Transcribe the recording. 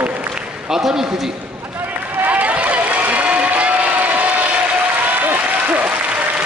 熱海富士。